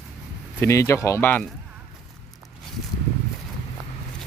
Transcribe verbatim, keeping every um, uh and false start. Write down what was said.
ทีนี้เจ้าของบ้าน